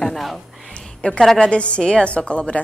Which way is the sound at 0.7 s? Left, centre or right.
Left.